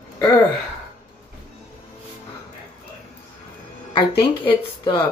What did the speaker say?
Ugh. I think it's the